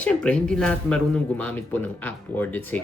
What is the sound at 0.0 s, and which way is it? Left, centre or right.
Speech, centre.